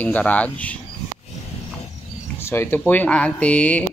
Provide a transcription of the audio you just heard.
Garage. So ito po yung ating